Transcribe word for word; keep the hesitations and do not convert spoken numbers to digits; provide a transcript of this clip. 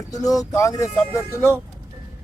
అభ్యర్థులు, కాంగ్రెస్ అభ్యర్థులు.